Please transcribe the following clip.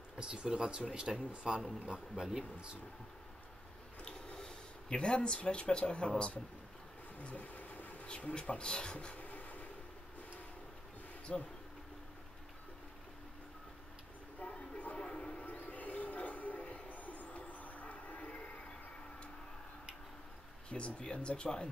Ist die Föderation echt dahin gefahren, um nach Überlebenden zu suchen? Wir werden es vielleicht später herausfinden. Also, ich bin gespannt. So. Hier sind wir in Sektor 1.